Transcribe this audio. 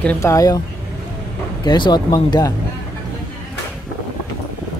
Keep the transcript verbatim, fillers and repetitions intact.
Cream tayo. Keso at mangga.